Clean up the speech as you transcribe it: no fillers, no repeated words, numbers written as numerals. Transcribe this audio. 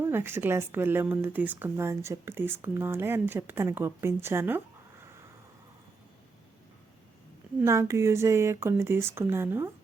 Next క్లాస్కి వెళ్ళే ముందు తీసుకుందాం అని చెప్పి, తీసుకుందాంలే అని చెప్పి తనకు ఒప్పించాను. నాకు యూజ్ అయ్యే కొన్ని తీసుకున్నాను.